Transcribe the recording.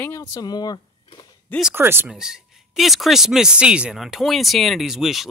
Hang out some more this Christmas season on Toy Insanity's wish